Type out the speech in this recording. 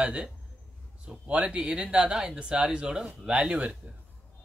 அது. So quality இருந்தால் தான் இந்த சாரீஸோட வேல்யூ இருக்குது.